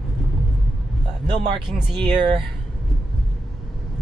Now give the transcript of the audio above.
I have no markings here.